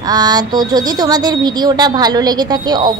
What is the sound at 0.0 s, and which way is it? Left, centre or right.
Speech, centre.